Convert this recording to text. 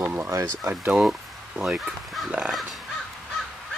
Lies. I don't like that.